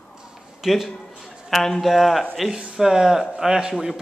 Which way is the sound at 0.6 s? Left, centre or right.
Centre.